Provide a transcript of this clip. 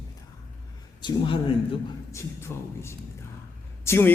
지금 하나님도 질투하고 계십니다. 지금.